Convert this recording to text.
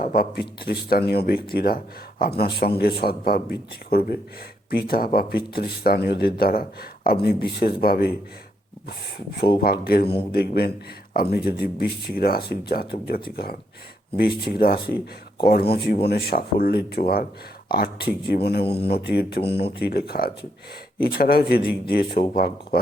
বা পিতৃস্থানীয় ব্যক্তিরা আপনার সঙ্গে সদ্ভাব বৃদ্ধি করবে। পিতা বা পিতৃস্থানীয়দের দ্বারা আপনি বিশেষভাবে সৌভাগ্যের মুখ দেখবেন আপনি যদি বৃশ্চিক রাশির জাতক জাতিকা হন। বৃশ্চিক রাশি কর্মজীবনে সাফল্যের জোয়ার, আর্থিক জীবনে উন্নতি উন্নতি লেখা আছে। এছাড়াও যে দিক দিয়ে সৌভাগ্য।